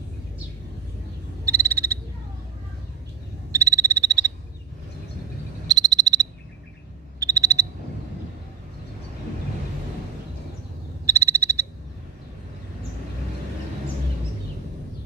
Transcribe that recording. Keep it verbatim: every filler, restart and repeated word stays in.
(no speech)